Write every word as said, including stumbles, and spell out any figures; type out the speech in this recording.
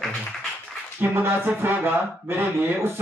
कि मुनासिब होगा मेरे लिए उस।